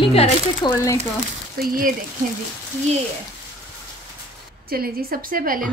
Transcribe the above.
नहीं कर रहा इसे खोलने को। तो ये देखें जी, ये है। चलें जी, सबसे पहले।